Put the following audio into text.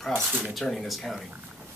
Prosecuting attorney in this county.